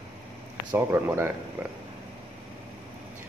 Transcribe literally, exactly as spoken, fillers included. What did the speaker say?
អក្សរក៏រត់មកដែរបាទ។